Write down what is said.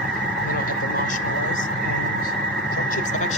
And then I'll add the marshmallows and choc chips. I've actually